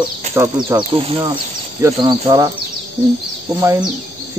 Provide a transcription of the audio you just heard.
Jatuh-jatuhnya ya dengan cara pemain.